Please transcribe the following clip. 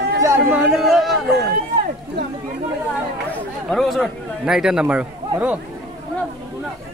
Maro, sir. Nai, etia namaro. Maro.